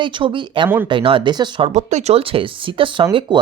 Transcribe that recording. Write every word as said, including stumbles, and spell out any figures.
এই ছবি এমনটাই নয়, দেশের সর্বত্রই চলছে শীতের সঙ্গে কুয়াশা।